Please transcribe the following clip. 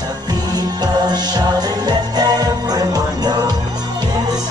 People shout and let everyone know.